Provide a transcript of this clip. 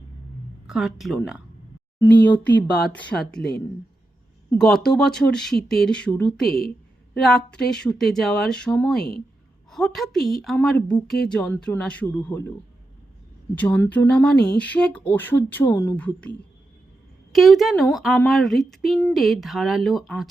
কাটল না। নিয়তি বাদ সাধলেন। গত বছর শীতের শুরুতে রাত্রে শুতে যাওয়ার সময়ে হঠাৎই আমার বুকে যন্ত্রণা শুরু হলো। যন্ত্রণা মানে সে এক অসহ্য অনুভূতি, কেউ যেন আমার হৃৎপিণ্ডে ধারালো।